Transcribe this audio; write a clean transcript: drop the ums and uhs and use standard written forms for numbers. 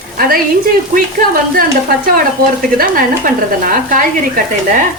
அதான் இஞ்சி குயிக்காக வந்து அந்த பச்சை வாடை போகிறதுக்கு தான் நான் என்ன பண்ணுறதுன்னா, காய்கறி கட்டையில்.